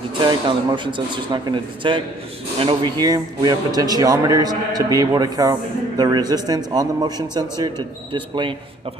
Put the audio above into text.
Detect. Now the motion sensor is not going to detect. And over here we have potentiometers to be able to count the resistance on the motion sensor to display of